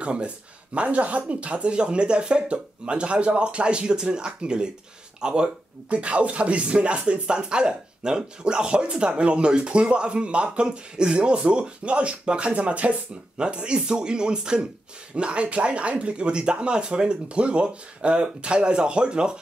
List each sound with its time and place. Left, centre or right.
0.0 s speech: right